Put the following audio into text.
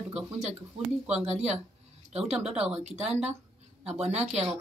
Tukavunja kifuli kuangalia, tukakuta mtoto kwa kitanda na bwanake.